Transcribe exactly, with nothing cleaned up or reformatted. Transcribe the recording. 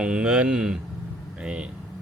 เงิน นี่